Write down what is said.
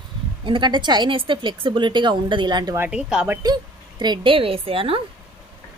ఎందుకంటే చైన్ వేస్తే ఫ్లెక్సిబిలిటీగా ఉండదు ఇలాంటి వాటికి, కాబట్టి థ్రెడ్డే వేసాను.